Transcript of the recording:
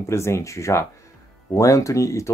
Presente já. O Anthony e